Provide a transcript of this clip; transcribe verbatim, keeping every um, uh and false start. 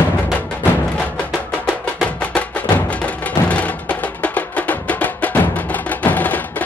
(no speech)